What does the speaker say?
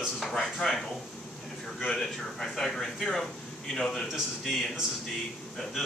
This is a right triangle, and if you're good at your Pythagorean theorem, you know that if this is D and this is D, then this